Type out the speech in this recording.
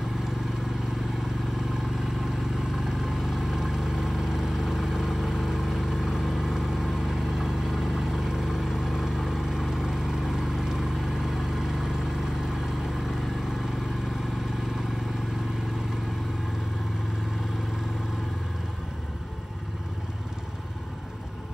(no speech)